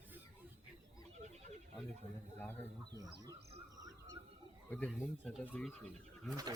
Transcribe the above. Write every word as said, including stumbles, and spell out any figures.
आम्ही पण जागा मोठी झाली. पण ते मुंगसाचा विषय मुंगसा.